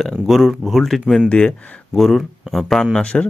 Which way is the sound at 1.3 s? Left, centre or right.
Left.